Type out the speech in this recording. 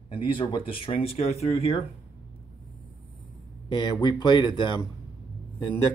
And these are what the strings go through here. And we plated them in nickel.